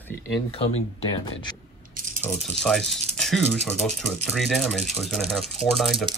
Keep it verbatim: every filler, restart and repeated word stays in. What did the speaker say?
The incoming damage. So it's a size two, so it goes to a three damage. So he's gonna have four die defense.